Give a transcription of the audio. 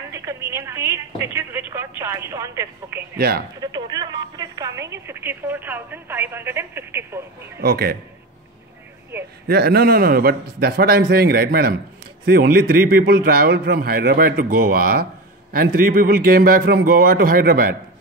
The convenience fee which got charged on this booking. Yeah. So the total amount is coming is 64,554 rupees. Okay. Yes. Yeah, no, but that's what I'm saying, right, madam? See, only three people traveled from Hyderabad to Goa and three people came back from Goa to Hyderabad.